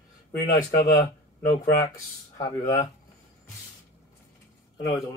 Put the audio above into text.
Really nice cover, no cracks, happy with that. I know I don't